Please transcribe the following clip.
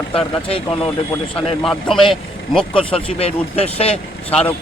তার কাছে গণডেপুটেশনের মাধ্যমে মুখ্য সচিবের উদ্দেশ্যে স্মারক।